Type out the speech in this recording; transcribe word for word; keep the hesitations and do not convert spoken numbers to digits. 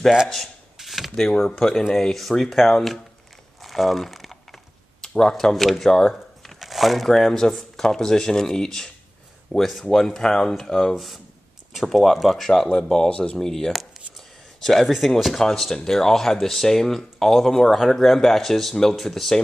Batch, they were put in a three pound um, rock tumbler jar, one hundred grams of composition in each, with one pound of triple aught buckshot lead balls as media. So everything was constant. They all had the same, all of them were one hundred gram batches milled to the same